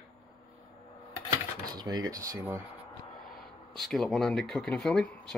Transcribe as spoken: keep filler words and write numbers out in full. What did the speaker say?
This is where you get to see my skill at one-handed cooking and filming. So.